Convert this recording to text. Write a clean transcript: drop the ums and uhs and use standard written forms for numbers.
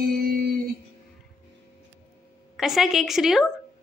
कसा केक श्रीयू?